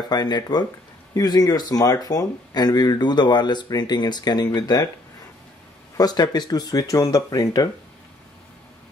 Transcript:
Wi-Fi network using your smartphone, and we will do the wireless printing and scanning with that. First step is to switch on the printer.